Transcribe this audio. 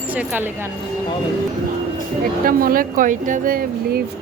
হচ্ছে কালীগান। একটা মলে কয়টা যে লিফট।